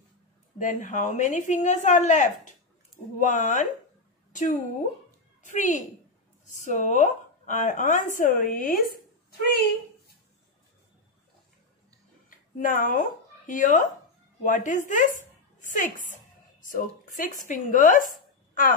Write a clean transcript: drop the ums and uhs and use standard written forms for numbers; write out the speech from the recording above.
Then how many fingers are left? 1, 2, 3. So our answer is 3. Now here, what is this? 6. So 6 fingers up.